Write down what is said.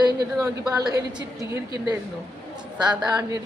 കഴിഞ്ഞിട്ട് നോക്കിയപ്പോൾ ആളുടെ കയ്യിൽ ചിറ്റിക ഇരിക്കണ്ടായിരുന്നു. സാധാ ആണി.